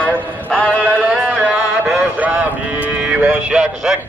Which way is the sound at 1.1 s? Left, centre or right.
Centre.